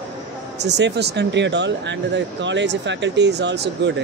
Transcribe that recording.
It's the safest country at all, and the college faculty is also good.